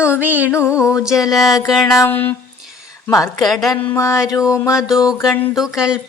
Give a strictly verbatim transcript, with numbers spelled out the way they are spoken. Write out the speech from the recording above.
വീണു ജലഗണം. മർക്കടന്മാരുമതു കണ്ടു.